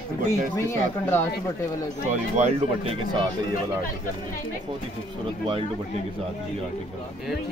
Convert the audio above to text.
बीच में ही है कंट्रास्ट दुपट्टे वाले, सॉरी वाइल्ड दुपट्टे के साथ है ये वाला आर्टिकल, बहुत ही खूबसूरत वाइल्ड दुपट्टे के साथ ये आर्टिकल।